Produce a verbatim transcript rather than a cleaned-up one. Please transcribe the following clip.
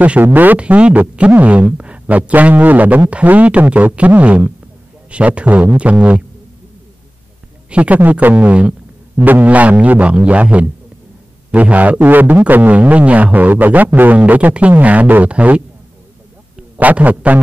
Cho sự bố thí được kín nhiệm, và Cha ngươi là đấng thấy trong chỗ kín nhiệm sẽ thưởng cho ngươi. Khi các ngươi cầu nguyện, đừng làm như bọn giả hình, vì họ ưa đứng cầu nguyện nơi nhà hội và góc đường để cho thiên hạ đều thấy. Quả thật ta.